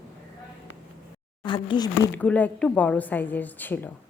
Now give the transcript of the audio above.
ভাগ্যিস বিটগুলো একটু বড় সাইজের ছিল।